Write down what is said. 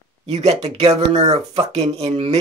You got the governor of fucking in